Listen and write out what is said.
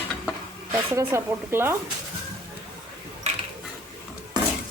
கசகசா போட்டுக்கலாம்.